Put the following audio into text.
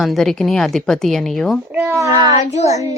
అందరికిని అధిపతి అనియు. రాజు.